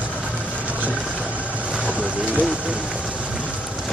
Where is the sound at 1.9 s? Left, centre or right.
Right.